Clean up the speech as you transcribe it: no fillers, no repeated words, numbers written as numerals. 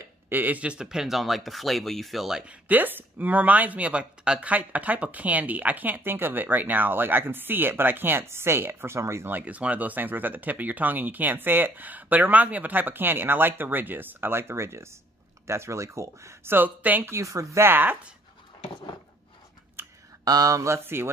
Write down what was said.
It just depends on like the flavor you feel like. This reminds me of a type of candy. I can't think of it right now. Like I can see it, but I can't say it for some reason. Like it's one of those things where it's at the tip of your tongue and you can't say it. But it reminds me of a type of candy, and I like the ridges. I like the ridges. That's really cool. So thank you for that. Let's see. What